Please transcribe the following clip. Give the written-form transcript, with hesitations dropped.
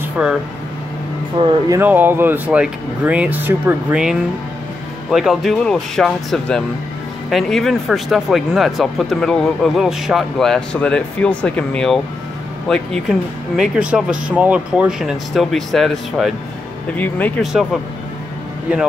For you know, all those like green, super green, like I'll do little shots of them. And even for stuff like nuts, I'll put them in a little shot glass so that it feels like a meal. Like you can make yourself a smaller portion and still be satisfied. If you make yourself a, you know,